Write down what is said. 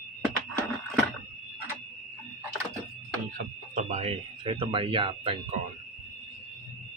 นี่ครับตะไบใช้ตะไบหยาบแต่งก่อน